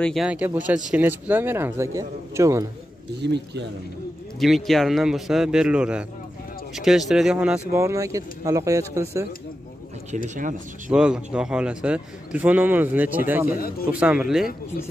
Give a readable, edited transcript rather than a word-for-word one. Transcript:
Ekan aka, bo'shatishga necha puldan beramiz aka? Uchovini. 22,5. 22,5dan bo'lsa berilaveradi. Shu kelishtiradigan xonasi bormi aka? Aloqaga chiqilsa? Kelishamiz. Bo'ldi, xudo xohlasa. Telefon nomeringiz necha edi aka? 91lik.